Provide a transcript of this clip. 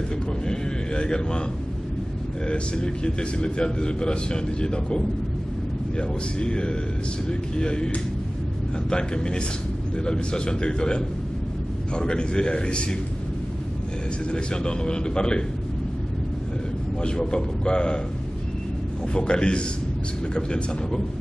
Été promu. Il y a également celui qui était sur le théâtre des opérations, Didier Dako. Il y a aussi celui qui a eu, en tant que ministre de l'administration territoriale, à organiser et à réussir ces élections dont nous venons de parler. Moi, je ne vois pas pourquoi on focalise sur le capitaine Sanogo.